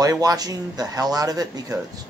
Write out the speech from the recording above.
Watching the hell out of it because